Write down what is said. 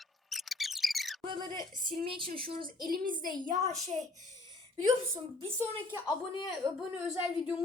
Buraları silmeye çalışıyoruz. Elimizde yağ şey. Biliyor musun? Bir sonraki abone özel videomuz.